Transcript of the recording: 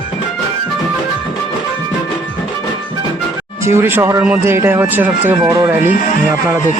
সিউড়ি শহরের মধ্যে এটাই হচ্ছে সবথেকে বড় র্যালি। আপনারা।